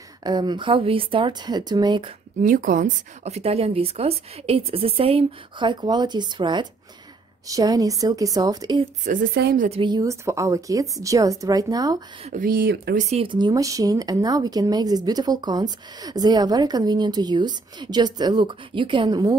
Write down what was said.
How we start to make new cones of Italian viscose. It's the same high quality thread, shiny, silky, soft. It's the same that we used for our kids. Just right now we received new machine and now we can make these beautiful cones. They are very convenient to use. Just look, you can move.